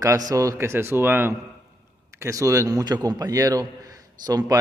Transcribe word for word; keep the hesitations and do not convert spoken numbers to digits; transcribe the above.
Casos que se suban, que suben muchos compañeros, son para.